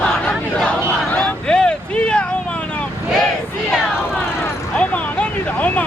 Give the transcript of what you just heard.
தேசிய அவமானம், அவமானம், இது அவமானம்.